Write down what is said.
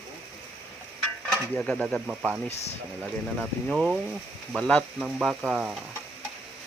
Hindi agad-agad mapanis. Ilagay na natin yung balat ng baka.